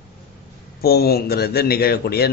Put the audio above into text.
போவோங்கிறது நிகழக்கூடிய.